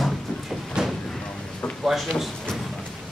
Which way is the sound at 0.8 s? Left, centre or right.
Centre.